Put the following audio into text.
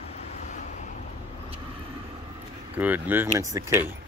Good, movement's the key.